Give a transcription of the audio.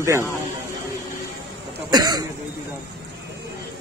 हैं।